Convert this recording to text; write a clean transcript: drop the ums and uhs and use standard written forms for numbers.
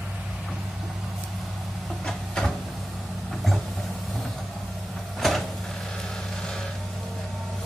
(no speech)